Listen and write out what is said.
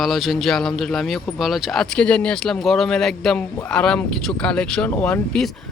ভালো আছেন? জি আলহামদুলিল্লাহ, আমিও খুব ভালো আছি। আজকে যা নিয়ে আসলাম গরমের একদম আরাম কিছু collection, one piece.